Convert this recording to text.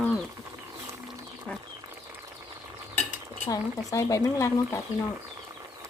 อง ค่ะ สุดท้ายมันก็ใส่ใบแมงลักเนาะค่ะพี่น้อง